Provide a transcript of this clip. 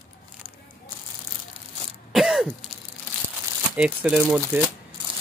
এক্সেলের মধ্যে।